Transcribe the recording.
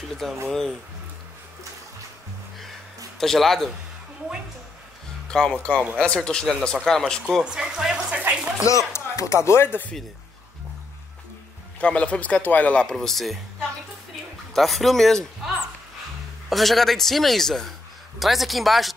Filho da mãe. Tá gelado? Muito. Calma, calma. Ela acertou o chinelo na sua cara? Machucou? Acertou, eu vou acertar em você. Não, pô, tá doida, filha? Calma, ela foi buscar a toalha lá pra você. Tá muito frio aqui. Tá frio mesmo. Ó. Vai jogar daí de cima, Isa? Traz aqui embaixo.